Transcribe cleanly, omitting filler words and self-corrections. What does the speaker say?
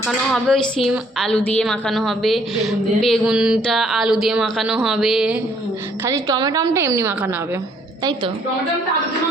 মাখানো হবে, ওই সিম আলু দিয়ে মাখানো হবে, বেগুনটা আলু দিয়ে মাখানো হবে, খালি টমেটোটা এমনি মাখানো হবে, তাই তো?